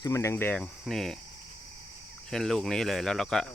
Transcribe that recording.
ที่มันแดงๆนี่ เช่นลูกนี้เลยแล้วเราก็